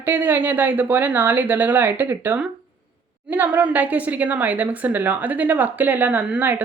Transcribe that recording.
Cut ചെയ്ത് കഴിഞ്ഞാൽ ഇതാ ഇതുപോലെ 4 ഇതളുകളായിട്ട് കിട്ടും. ഇനി നമ്മൾ ഉണ്ടാക്കി വെച്ചിരിക്കുന്ന മൈദ മിക്സ് ഉണ്ടല്ലോ, അത് ഇതിന്റെ വക്കിലെല്ലാം നന്നായിട്ട്.